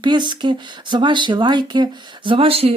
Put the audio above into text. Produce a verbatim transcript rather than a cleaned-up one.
Підписки, за ваші лайки, за ваші.